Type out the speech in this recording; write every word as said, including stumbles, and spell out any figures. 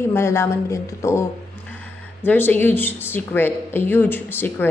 Malalaman mo din totoo. There's a huge secret, a huge secret.